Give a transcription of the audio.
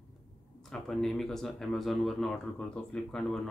आपण नेहमी कसं ॲमेझॉनवरनं ऑर्डर करतो, फ्लिपकार्टवरनं.